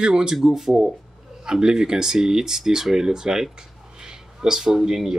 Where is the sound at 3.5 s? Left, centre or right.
Centre.